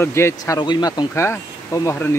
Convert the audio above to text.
Gate sarogwi ma tongkha o Maharani.